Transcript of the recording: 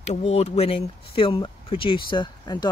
Award-winning film producer and